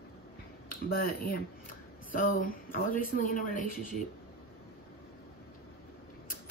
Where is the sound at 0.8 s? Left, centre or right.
Left.